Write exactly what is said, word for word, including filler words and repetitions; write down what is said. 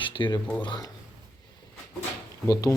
Чотири поверхи. Батум.